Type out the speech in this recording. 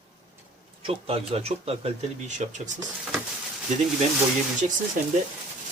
Çok daha güzel, çok daha kaliteli bir iş yapacaksınız. Dediğim gibi hem boyayabileceksiniz hem de.